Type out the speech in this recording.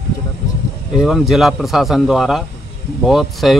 एवं जिला प्रशासन द्वारा बहुत सहयोग।